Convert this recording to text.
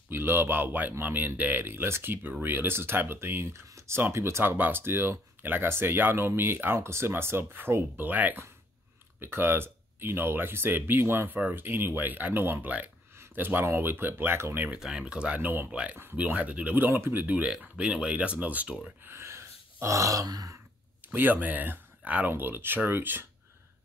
We love our white mommy and daddy. Let's keep it real. This is the type of thing some people talk about still. And like I said, y'all know me. I don't consider myself pro-black because, you know, like you said, be one first anyway. I know I'm black. That's why I don't always put black on everything, because I know I'm black. We don't have to do that. We don't want people to do that. But anyway, that's another story. But yeah, man, I don't go to church.